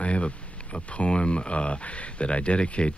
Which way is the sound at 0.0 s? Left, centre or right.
Left.